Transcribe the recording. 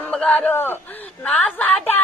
గారు నా సాటి.